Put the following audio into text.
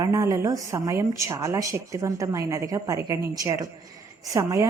పురాణాలలో సమయం చాలా శక్తివంతమైనదిగా పరిగణించారు. సమయాన్ని.